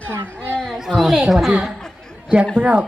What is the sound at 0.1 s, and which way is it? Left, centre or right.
Speech, right.